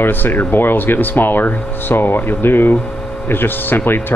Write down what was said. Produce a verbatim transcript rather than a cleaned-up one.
Notice that your boil's getting smaller, so what you'll do is just simply turn.